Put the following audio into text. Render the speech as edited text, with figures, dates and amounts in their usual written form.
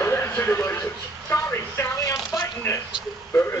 Let me see your license. Sorry, Sally, I'm fighting this. There